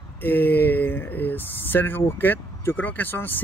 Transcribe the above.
Sergio Busquets, yo creo que son